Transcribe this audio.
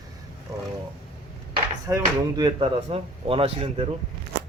사용 용도에 따라서 원하시는 대로.